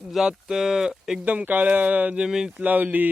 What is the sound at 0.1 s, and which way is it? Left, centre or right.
Speech, centre.